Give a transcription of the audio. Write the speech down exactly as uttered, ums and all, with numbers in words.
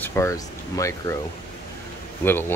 As far as micro little